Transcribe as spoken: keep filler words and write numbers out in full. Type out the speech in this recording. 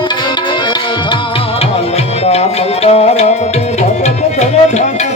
લંકા મલકા રામ કે ભગત ધર.